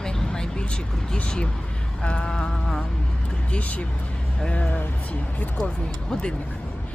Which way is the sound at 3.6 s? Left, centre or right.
Left.